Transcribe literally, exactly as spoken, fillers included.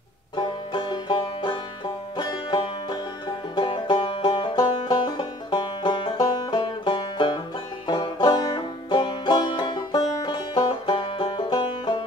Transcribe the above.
(no speech)